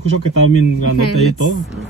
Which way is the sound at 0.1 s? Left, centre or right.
Left.